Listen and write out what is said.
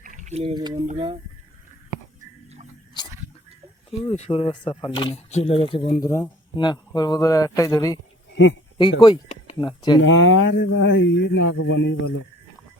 চলে গেছে বন্ধুরা। তুই সরে বস্তা পারলি না। চলে গেছে বন্ধুরা। না, ওর বদলে একটাই ধরি। এই কই না চেন। না রে ভাই, নাক বানিয়ে বলো।